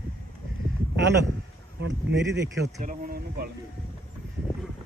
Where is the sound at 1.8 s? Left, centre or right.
Right.